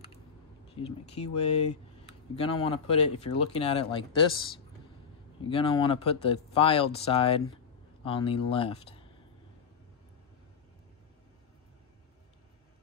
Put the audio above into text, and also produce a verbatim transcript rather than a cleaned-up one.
Use my keyway. You're gonna wanna put it, if you're looking at it like this, you're gonna wanna put the filed side on the left.